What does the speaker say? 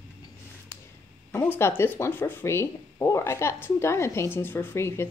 I almost got this one for free, or I got two diamond paintings for free if you